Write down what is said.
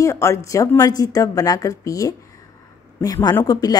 और जब मर्जी तब बनाकर पिए, मेहमानों को पिलाइए।